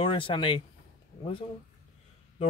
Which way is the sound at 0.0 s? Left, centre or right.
Left.